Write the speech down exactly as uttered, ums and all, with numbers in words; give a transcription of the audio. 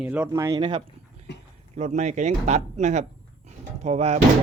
รถใหม่นะครับ รถใหม่ก็ยังตัดนะครับ เพราะว่าบ่อยาก